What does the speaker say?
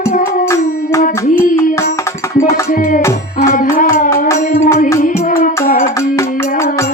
বাঁধিয়া বসে আধার মরিব কাঁদিয়া।